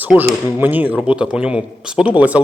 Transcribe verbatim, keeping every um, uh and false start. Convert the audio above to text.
Схоже, мені робота по ньому сподобалася.